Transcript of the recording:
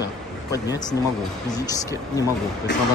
Поднять не могу, физически не могу. То есть надо.